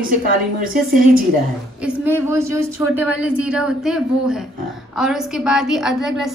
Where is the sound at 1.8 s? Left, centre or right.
Centre.